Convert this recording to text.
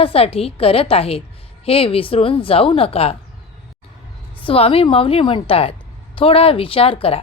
साठी करत आहेत हे विसरून जाऊ नका. स्वामी माऊली म्हणतात, थोडा विचार करा.